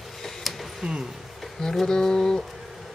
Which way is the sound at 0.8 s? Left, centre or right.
Right.